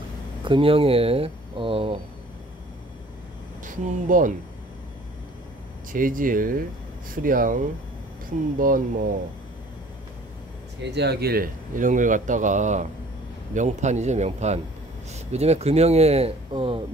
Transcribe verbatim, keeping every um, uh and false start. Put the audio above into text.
금형의 어, 품번, 재질, 수량, 품번, 뭐 제작일 이런 걸 갖다가 명판이죠, 명판. 요즘에 금형의 어,